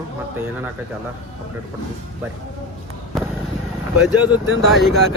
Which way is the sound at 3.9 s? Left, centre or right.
Centre.